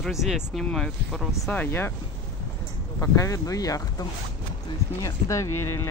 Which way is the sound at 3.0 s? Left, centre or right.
Left.